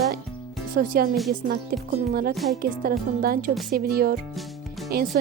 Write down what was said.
Sosyal medyasını aktif kullanarak herkes tarafından çok seviliyor. En son